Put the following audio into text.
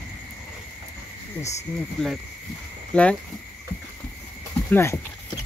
Ini flag. Flag. Nai.